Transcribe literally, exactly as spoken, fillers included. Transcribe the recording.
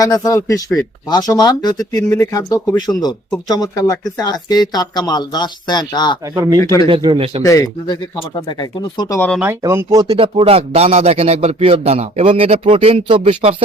Natural fish feed ভাসমান, এটা হচ্ছে তিন মিলি খাদ্য, খুবই সুন্দর, খুব চমৎকার লাগতেছে। আজকে এই টাটকা মাল, জাস্ট সেন্ট। একবার মিল থেকে বের করে নিয়ে আসলাম। আপনাদেরকে খাবারটা দেখাই, কোনো ছোট বড় নাই এবং প্রতিটা প্রোডাক্ট দানা দেখেন, একবার পিওর দানা, এবং এটা প্রোটিন চব্বিশ পার্সেন্ট।